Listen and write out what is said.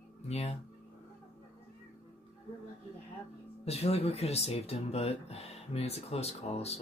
Yeah. We're lucky to have you. I just feel like we could have saved him, but I mean, it's a close call, so.